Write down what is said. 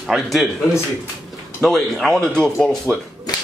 I did. Let me see. No, wait. I want to do a bottle flip.